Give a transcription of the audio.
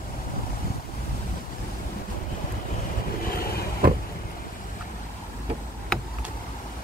(no speech)